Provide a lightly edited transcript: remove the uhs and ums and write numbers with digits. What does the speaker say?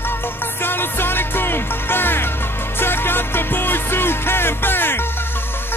Sound of Sonic Boom, bang. Check out the boys who can bang.